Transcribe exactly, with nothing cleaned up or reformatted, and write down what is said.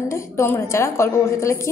তোমরা যারা কল্পবর্ষ, তাহলে কি?